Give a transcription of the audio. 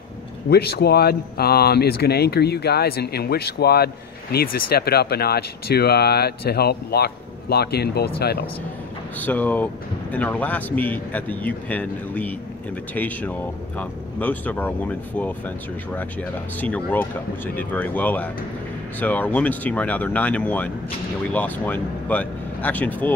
Which squad is going to anchor you guys, and which squad needs to step it up a notch to help lock in both titles? So in our last meet at the UPenn Elite Invitational, most of our women foil fencers were actually at a Senior World Cup, which they did very well at. So our women's team right now, they're 9-1. You know, we lost one, but actually in full